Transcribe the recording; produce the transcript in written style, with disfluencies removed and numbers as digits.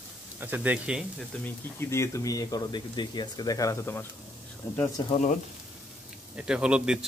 আচ্ছা দেখি যে তুমি কি কি দিয়ে তুমি ইয়ে করো, দেখি দেখি আজকে দেখার আছে তোমার। এটা হচ্ছে হলুদ, এটা হলুদ দিচ্ছ।